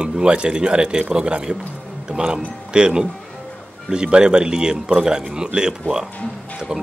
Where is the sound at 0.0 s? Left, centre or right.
Centre.